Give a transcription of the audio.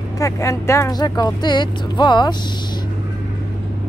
Kijk, en daar is ik al. Dit was...